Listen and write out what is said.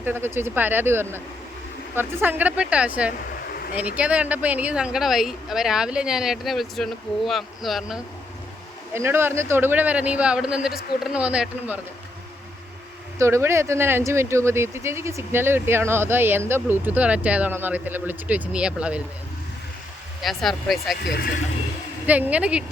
എന്നൊക്കെ ചോദിച്ച് പരാതി പറഞ്ഞു. കുറച്ച് സങ്കടപ്പെട്ട ആശാൻ. എനിക്കത് കണ്ടപ്പോൾ എനിക്ക് സങ്കടമായി. അപ്പോൾ രാവിലെ ഞാൻ ഏട്ടനെ വിളിച്ചിട്ടുണ്ട് പോവാം എന്ന് പറഞ്ഞു. എന്നോട് പറഞ്ഞു തൊടുപുഴ വരെ നീ വാ, അവിടെ നിന്നിട്ട് സ്കൂട്ടറിന് പോകുന്ന ഏട്ടനും പറഞ്ഞു. തൊടുപുഴ എത്തുന്നതിന് 5 മിനിറ്റ് മുമ്പ് ദീപ്തി ചേച്ചിക്ക് സിഗ്നൽ കിട്ടിയാണോ അതോ എന്തോ ബ്ലൂടൂത്ത് കണക്ട് ആയതാണോ എന്ന് അറിയത്തില്ല, വിളിച്ചിട്ട് വെച്ച് നീ എപ്പോഴാണ് വരുന്നത്? ഞാൻ സർപ്രൈസ് ആക്കി വെച്ചു. ഇതെങ്ങനെ കിട്ടി?